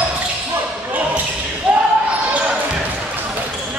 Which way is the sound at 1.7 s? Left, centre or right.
Centre.